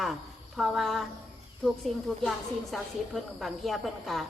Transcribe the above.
เพราะว่าทุกสิ่งทุกอย่างสิ่งศักดิ์สิทธิ์เพิ่นบางเที่ยเพิ่นกะ